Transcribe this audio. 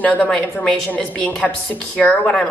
Know that my information is being kept secure when I'm